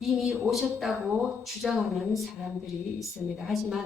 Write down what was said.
이미 오셨다고 주장하는 사람들이 있습니다. 하지만